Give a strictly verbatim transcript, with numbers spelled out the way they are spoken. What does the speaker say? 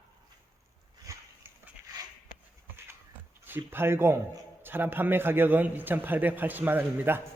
지팔십 차량 판매 가격은 이천팔백팔십만 원입니다.